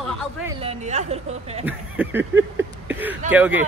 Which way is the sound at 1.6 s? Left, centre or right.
Centre.